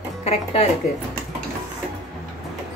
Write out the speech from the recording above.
கரெக்டாக இருக்குது.